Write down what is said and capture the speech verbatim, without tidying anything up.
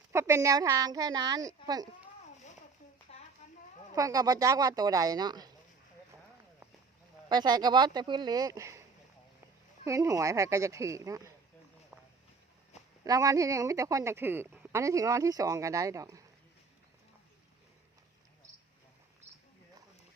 เพราะเป็นแนวทางแค่นั้นเพิ่น เพิ่นก็บ่จักว่าตัวใดเนาะ ไปใส่กระบอกแต่พื้นเล็ก พื้นหวยไผก็จะถือเนาะ รางวัลที่หนึ่งมีแต่คนอยากถืออันนี้ถึงรางวัลที่สองก็ได้ดอก